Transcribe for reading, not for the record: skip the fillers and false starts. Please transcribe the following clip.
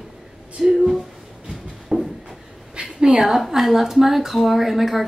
To pick me up. I left my car and my car